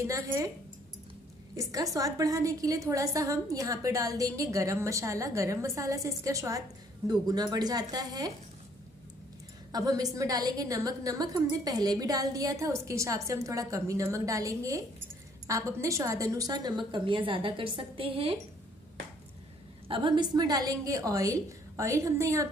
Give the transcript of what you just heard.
लेना है। इसका स्वाद बढ़ाने के लिए थोड़ा सा हम यहाँ पे डाल देंगे गरम मसाला। गरम मसाला से इसका स्वाद दोगुना बढ़ जाता है। अब हम इसमें डालेंगे नमक। नमक हमने पहले भी डाल दिया था, उसके हिसाब से हम थोड़ा कम ही नमक डालेंगे। आप अपने स्वाद अनुसार नमक कम या ज़्यादा कर सकते हैं। अब हम इसमें डालेंगे ऑयल। ऑयल हमने यहाँ